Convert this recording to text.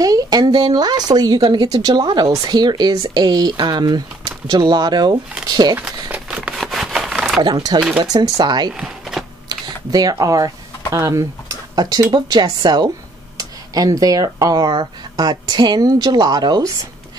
Okay, and then lastly, you're going to get the gelatos. Here is a gelato kit. And I'll tell you what's inside. There are a tube of gesso, and there are 10 gelatos.